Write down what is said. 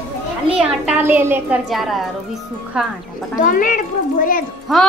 खाली आटा ले लेकर जा रहा है और वो भी सूखा आटा, पता नहीं। 2 मिनट पूरा भरे दो। हाँ।